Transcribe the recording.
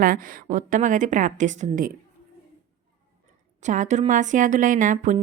ఉత్తమగతి ప్రాప్తిస్తుంది. చాతుర్మాస్యాదులైన.